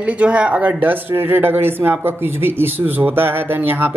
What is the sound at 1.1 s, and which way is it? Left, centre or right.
Speech, right.